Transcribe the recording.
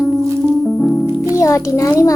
ပြီးတော့ဒီနားလေးမှာ။